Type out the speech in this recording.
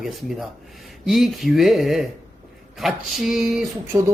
하겠습니다. 이 기회에 같이 속초도.